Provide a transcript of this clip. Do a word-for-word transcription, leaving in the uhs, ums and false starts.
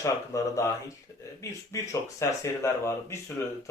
Şarkıları dahil. E, Bir birçok serseriler var. Bir sürü.